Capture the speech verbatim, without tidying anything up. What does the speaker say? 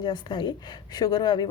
చేస్తాయి. షుగర్ అవి.